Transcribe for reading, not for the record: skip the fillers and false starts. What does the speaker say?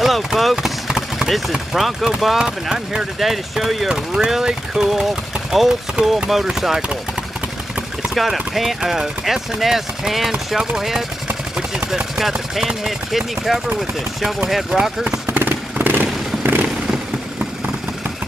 Hello folks, this is Bronco Bob, and I'm here today to show you a really cool old school motorcycle. It's got a S&S pan shovelhead, which is it's got the panhead kidney cover with the shovelhead rockers.